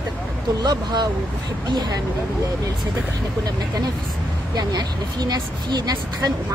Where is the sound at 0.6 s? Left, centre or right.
Right.